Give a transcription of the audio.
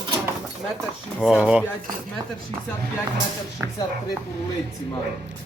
Метр 65, метр 65, метр 63 по рулетці має.